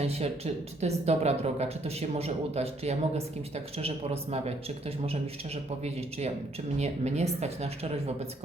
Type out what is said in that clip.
Sensie, czy to jest dobra droga, czy to się może udać, czy ja mogę z kimś tak szczerze porozmawiać, czy ktoś może mi szczerze powiedzieć, czy mnie stać na szczerość wobec